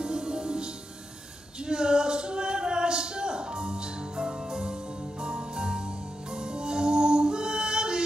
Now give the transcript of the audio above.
Just when I stopped.